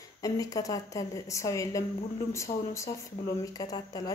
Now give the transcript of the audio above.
የሚከታተል ሰው የለም። ሁሉም ሰው ነው ሰፍ ብሎ የሚከታተላቸው።